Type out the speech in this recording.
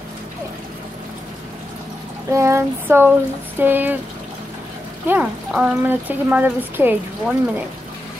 And so stay, yeah, I'm going to take him out of his cage. 1 minute.